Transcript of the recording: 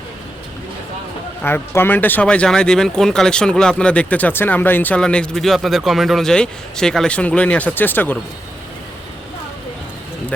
আর কমেন্টে সবাই জানাই দিবেন কোন কালেকশনগুলো আপনারা দেখতে চাচ্ছেন। আমরা ইনশাল্লাহ নেক্সট ভিডিও আপনাদের কমেন্ট অনুযায়ী সেই কালেকশনগুলো নিয়ে আসার চেষ্টা করব।